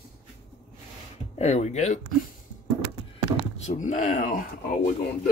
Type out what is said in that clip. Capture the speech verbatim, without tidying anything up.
There we go. So now all we're gonna do.